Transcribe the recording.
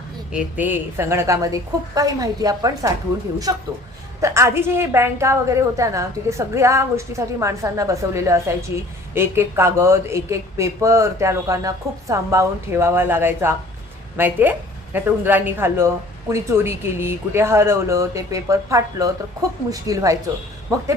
येते. संगणकामध्ये खूप काही माहिती आपण साठवून ठेवू शकतो. तर आधी जे हे बँका वगैरे होत्या ना, तिथे सगळ्या गोष्टीसाठी माणसांना बसवलेलं असायची. एक एक कागद, एक एक पेपर त्या लोकांना खूप सांभाळून ठेवावा लागायचा, माहिती आहे? नाहीतर उंदरांनी खाल्लं, कुणी चोरी केली, कुठे हरवलं, ते पेपर फाटलं तर खूप मुश्किल व्हायचं. मग ते.